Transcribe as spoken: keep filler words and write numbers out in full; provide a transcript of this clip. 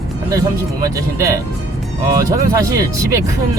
한 달 삼십오만 짜신데 어, 저는 사실 집에 큰